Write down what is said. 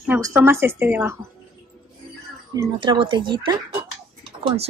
Me gustó más este de abajo. En otra botellita con su